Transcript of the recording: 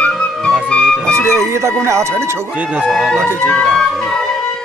बाँसुरी। बाँसुरी यताको पनि आएको छैन छेउको? त्यही त छ, बाँसुरी त्यही त राखेको छु नि।